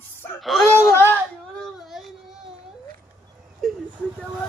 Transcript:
ওরে ভাই, ওরে ভাই রে।